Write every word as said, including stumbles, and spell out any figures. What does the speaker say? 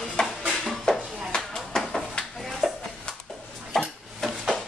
I guess, like.